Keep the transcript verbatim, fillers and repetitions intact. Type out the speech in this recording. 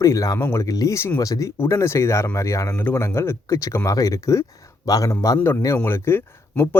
இல்லாமல் உங்களுக்கு லீசிங் வசதி உடனே செய்தார மாதிரியான நிறுவனங்கள் எக்கச்சக்கமாக இருக்குது. வாகனம் வந்த உடனே உங்களுக்கு முப்பது.